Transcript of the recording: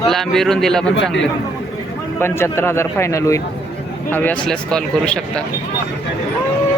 लांबी रुंदीला पण चांगले. 75,000 फायनल होईल. हवे असल्यास कॉल करू शकता.